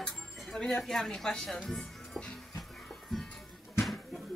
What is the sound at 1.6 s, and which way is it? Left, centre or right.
Music, centre.